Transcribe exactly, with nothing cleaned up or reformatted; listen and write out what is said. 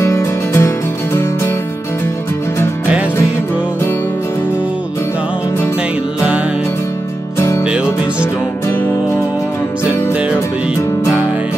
As we roll along the main line, there'll be storms and there'll be nights.